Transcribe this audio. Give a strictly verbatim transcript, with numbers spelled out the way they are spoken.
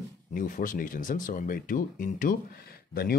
New force, new extension. So one by two into the new.